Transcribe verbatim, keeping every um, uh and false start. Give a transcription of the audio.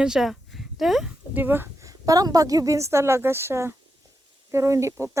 Siya. Eh, di ba? Parang Baguio beans talaga siya. Pero hindi po.